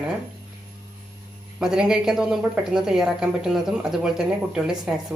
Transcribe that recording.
മധുരം കഴിക്കാൻ തോന്നുമ്പോൾ പെട്ടെന്ന് തയ്യാറാക്കാൻ പറ്റുന്നതും അതുപോലെ തന്നെ കുട്ടികളുടെ സ്നാക്സ്.